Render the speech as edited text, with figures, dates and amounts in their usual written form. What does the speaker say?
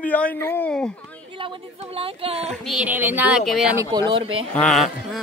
Ay, no. Y la vueltita blanca. Mire, ve, nada que ver a mi color, ve. Ah.